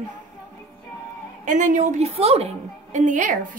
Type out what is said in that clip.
And then you'll be floating in the air for